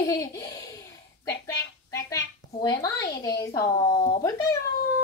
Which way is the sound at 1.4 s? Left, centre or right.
Centre.